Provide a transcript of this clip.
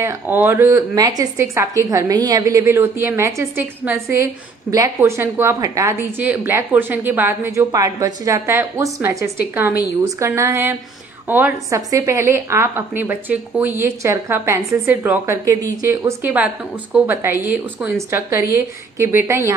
और match sticks आपके घर में ही अवेलेबल होती है। मैच स्टिक्स में से ब्लैक पोर्शन को आप हटा दीजिए। ब्लैक पोर्शन के बाद में जो पार्ट बच जाता है उस मैच स्टिक का हमें यूज करना है। और सबसे पहले आप अपने बच्चे को ये चरखा पेंसिल से ड्रॉ करके दीजिए। उसके बाद में उसको बताइए, उसको इंस्ट्रक्ट करिए कि बेटा यहाँ।